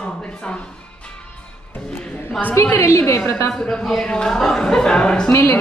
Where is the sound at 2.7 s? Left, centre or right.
Left.